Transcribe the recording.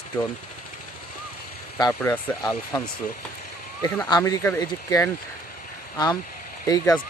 Stone, তারপরে আছে Alfonso. এখানে আমেরিকার এই যে ক্যান্ট আম, এই গাছ।